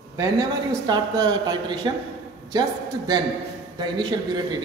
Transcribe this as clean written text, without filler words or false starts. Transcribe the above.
Whenever you start the titration, just then the initial burette reading.